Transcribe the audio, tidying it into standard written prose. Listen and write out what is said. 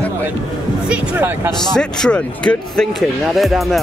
Citroën. Citroën. Good thinking. Now they're down there.